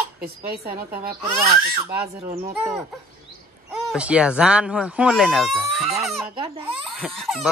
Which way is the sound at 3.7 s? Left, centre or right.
Centre.